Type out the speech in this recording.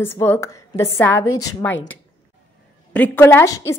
His work, The Savage Mind. Bricolage is